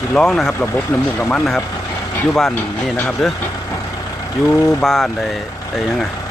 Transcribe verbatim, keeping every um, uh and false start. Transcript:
ที่ร้องนะครับ ระบบน้ำมูกน้ำมันนะครับ อยู่บ้านนี่นะครับเด้อ อยู่บ้านได้ไอ้ยังไง